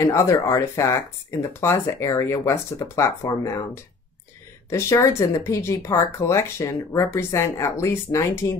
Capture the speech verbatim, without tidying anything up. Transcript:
And other artifacts in the plaza area west of the platform mound. The sherds in the P G Park collection represent at least nineteen.